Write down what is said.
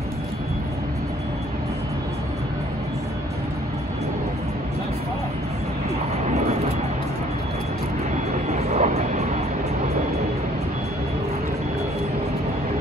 Nice stop.